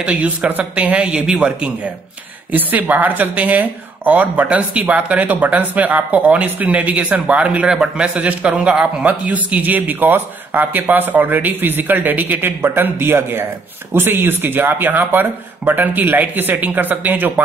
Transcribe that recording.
तो यूज कर सकते हैं, ये भी वर्किंग है। इससे बाहर चलते हैं और बटन्स की बात करें तो बटन्स में आपको on screen navigation bar मिल रहा है, बट मैं सजेस्ट करूंगा आप मत यूज कीजिए because आपके पास already physical dedicated button दिया गया है, उसे यूज कीजिए। आप यहां पर बटन की लाइट की सेटिंग कर सकते हैं जो।